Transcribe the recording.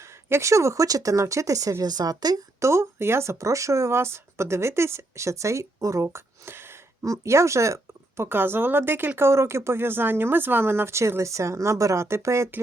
Якщо ви хочете навчитися в'язати, то я запрошую вас подивитись ще цей урок. Я вже показувала декілька уроків по в'язанню. Ми з вами навчилися набирати петлі.